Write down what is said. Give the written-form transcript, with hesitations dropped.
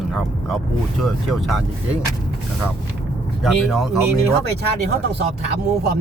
ครับเขาผู้เชี่ยวชาญจริงๆนะครับ ญาติพี่น้องเขามีรถ นี่เขาไปชาร์จนี่เขาต้องสอบถามหมู่พร้อม